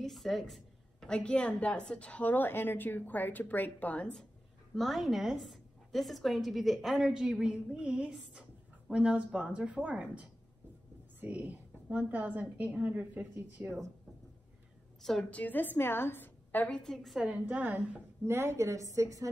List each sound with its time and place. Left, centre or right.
0.0 s a sound: centre
1.0 s a woman's voice: centre
4.7 s a woman's voice: centre; by 13.3 s right
13.3 s speech: right
15.2 s a woman's voice: left
16.6 s a woman's voice: centre
17.2 s a woman's voice: centre
18.2 s a woman's voice: right